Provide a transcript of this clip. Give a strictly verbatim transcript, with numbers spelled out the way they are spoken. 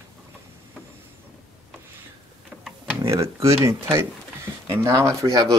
We have it good and tight. And now after we have those